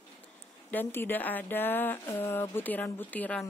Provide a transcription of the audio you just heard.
Dan tidak ada butiran-butiran.